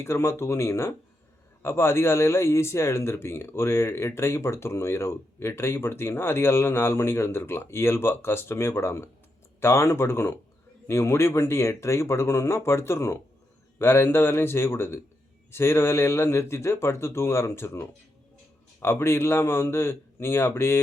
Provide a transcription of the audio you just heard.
சீக்கிரமாக தூங்குனீங்கன்னா அப்போ அதிகாலையில் ஈஸியாக எழுந்திருப்பீங்க. ஒரு 8:30க்கு படுத்துடணும். இரவு 8:30க்கு படுத்தீங்கன்னா அதிகாலையில் 4 மணிக்கு எழுந்திருக்கலாம். இயல்பாக கஷ்டமே படாமல் டான்னு படுக்கணும். நீங்கள் முடிவு பண்ணிட்டீங்க 8:30க்கு படுக்கணுன்னா படுத்துடணும். வேறு எந்த வேலையும் செய்யக்கூடாது. செய்கிற வேலையெல்லாம் நிறுத்திட்டு படுத்து தூங்க ஆரம்பிச்சிடணும். அப்படி இல்லாமல் வந்து நீங்கள் அப்படியே.